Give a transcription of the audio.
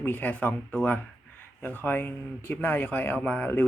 มีแค่สองตัว เดี๋ยวค่อยคลิปหน้าจะค่อยเอามารีวิว